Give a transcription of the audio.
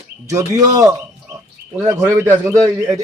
যদিও ওনারা ঘরের ভিতরে আছে, কিন্তু।